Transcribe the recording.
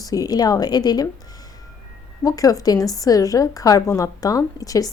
Suyu ilave edelim. Bu köftenin sırrı karbonattan. İçerisine